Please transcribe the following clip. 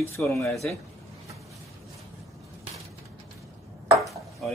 Mix करूंगा ऐसे। और।